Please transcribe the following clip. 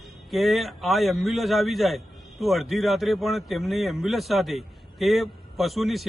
કે આ એમ્બ્યુલન્સ આવી જાય તો અડધી રાત્રે પણ તેમને એમ્બ્યુલન્સ સાથે તે પશુની.